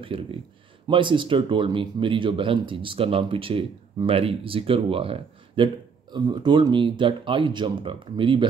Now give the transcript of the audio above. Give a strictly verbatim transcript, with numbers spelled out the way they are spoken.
फिर गई। My sister told me, मेरी जो बहन थी जिसका नाम पीछे मैरी जिक्र हुआ है, that told me that I jumped up, मेरी बहन।